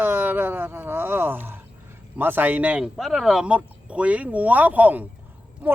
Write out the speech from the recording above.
มาใส่แหน่ง ปะ มดขวยงัวพ่อง ม